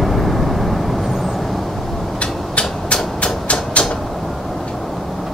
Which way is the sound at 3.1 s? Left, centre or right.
Left.